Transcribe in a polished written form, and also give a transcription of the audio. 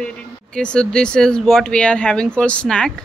Okay, so this is what we are having for snack.